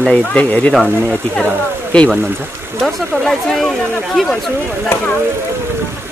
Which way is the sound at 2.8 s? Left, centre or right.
Centre.